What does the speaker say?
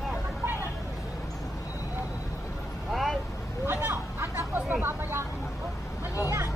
Ano? At tapos mababayaran mo ko? Mali yan.